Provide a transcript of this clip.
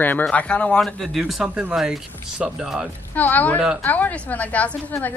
I kind of wanted to do something like, sup dog. No, I want to do something like that. I was going to do something like